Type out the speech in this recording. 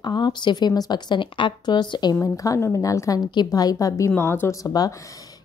आपसे famous Pakistani actress Ayman Khan और मिनाल खान के भाई भाभी माज और सबा।